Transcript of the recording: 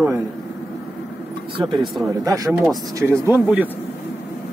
Все перестроили. Дальше мост через Дон будет.